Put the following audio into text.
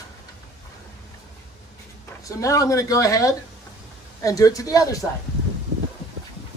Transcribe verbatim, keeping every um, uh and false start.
So now I'm gonna go ahead and do it to the other side.